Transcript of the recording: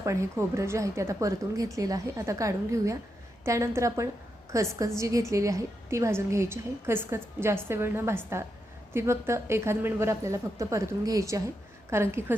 आपण हे खोबरं जे आहे ते आता परतून घेतलेलं आहे, आता काढून घेऊया. त्यानंतर आपण खसखस जी घेतलेली आहे ती भाजून घ्यायची आहे. खसखस जास्त वेळ न भाजता ती फक्त एखाद मिनिटभर आपल्याला फक्त परतून घ्यायची आहे, कारण की.